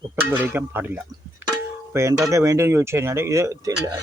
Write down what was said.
ഒട്ടും തൊടിയിക്കാൻ പാടില്ല. അപ്പോൾ എന്തൊക്കെ വേണ്ടിയെന്ന് ചോദിച്ചു കഴിഞ്ഞാൽ ഇത്.